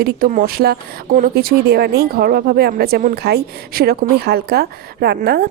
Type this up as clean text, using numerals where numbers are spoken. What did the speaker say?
অতিরিক্ত মশলা কোনো কিছুই দেওয়া নেই। ঘরোয়াভাবে আমরা যেমন খাই সেরকমই হালকা রান্না।